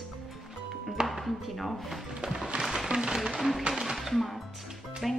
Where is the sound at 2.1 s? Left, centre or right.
Right.